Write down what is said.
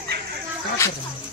क्या कर रहे हैं?